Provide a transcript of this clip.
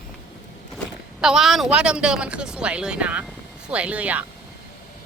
แต่ว่าหนูว่าเดิมๆมันคือสวยเลยนะ สวยเลยอะ